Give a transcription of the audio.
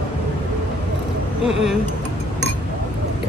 Mm-mm.